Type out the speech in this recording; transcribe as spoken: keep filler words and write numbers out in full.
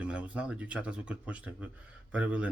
Мене узнали, дівчата з Укрпошти, ви- перевели.